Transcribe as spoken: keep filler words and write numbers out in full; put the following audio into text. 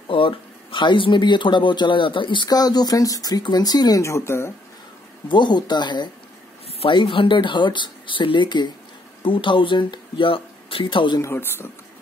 और हाइज में भी ये थोड़ा बहुत चला जाता है। इसका जो friends frequency range होता है वो होता है पाँच सौ हर्ट्ज से लेके दो हज़ार या तीन हज़ार हर्ट्ज तक।